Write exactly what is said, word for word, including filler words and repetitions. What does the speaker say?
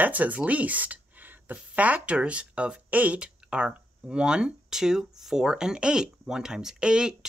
That says least. The factors of eight are one, two, four, and eight. one times eight,